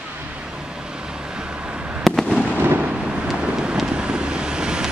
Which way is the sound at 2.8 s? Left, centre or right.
Right.